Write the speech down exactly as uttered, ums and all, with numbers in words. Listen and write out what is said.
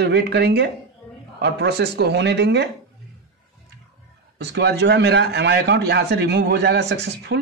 Wait करेंगे और process को होने देंगे। उसके बाद जो है मेरा एम आई अकाउंट यहाँ से रिमूव हो जाएगा सक्सेसफुल।